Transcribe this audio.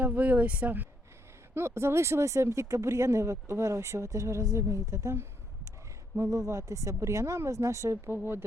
З'явилися. Ну, залишилося тільки бур'яни вирощувати, ж ви розумієте, так? Милуватися бур'янами з нашої погоди.